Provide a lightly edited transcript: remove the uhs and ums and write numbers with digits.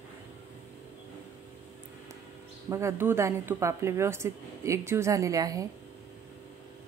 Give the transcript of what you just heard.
बघा, दूध आणि तूप आपले व्यवस्थित एकजीव झालेले आहे.